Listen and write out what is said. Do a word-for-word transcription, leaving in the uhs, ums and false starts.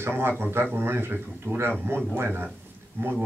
Empezamos a contar con una infraestructura muy buena, muy buena.